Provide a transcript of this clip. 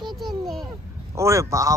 ওরে বাবা।